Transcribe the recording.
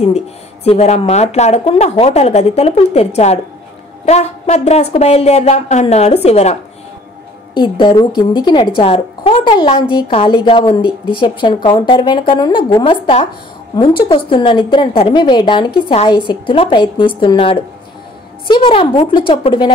శివరాం మాట్లాడకుండా హోటల్ గది తలుపులు తెరిచాడు. రా, మద్రాసుకు బయలుదేరదాం అన్నాడు శివరాం. ఇద్దరూ కిందికి నడిచారు. హోటల్ లాంజీ ఖాళీగా ఉంది. రిసెప్షన్ కౌంటర్ వెనుకనున్న గుమస్తా ముంచుకొస్తున్న నిద్రను తరిమివేయడానికి శాయశక్తులా ప్రయత్నిస్తున్నాడు. శివరాం బూట్లు చప్పుడు.